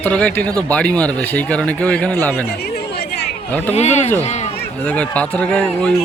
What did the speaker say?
পাথরের গায়ে টেনে তো বাড়ি মারবে, সেই কারণে কেউ এখানে লাভে না। ব্যাপারটা বুঝতে পেরেছো? দেখো, ওই পাথরের গায়ে ওই।